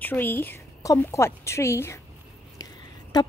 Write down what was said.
Tree, kumquat tree.